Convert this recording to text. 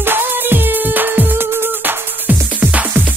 But you.